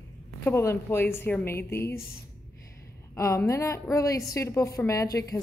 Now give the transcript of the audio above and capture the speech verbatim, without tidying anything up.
A couple of employees here made these. Um, they're not really suitable for magic because